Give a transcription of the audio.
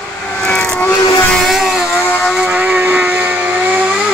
(no speech)